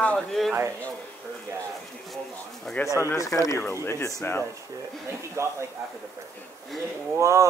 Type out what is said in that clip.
Dude. I guess I'm just gonna be religious now. Like he got like after the first. Whoa.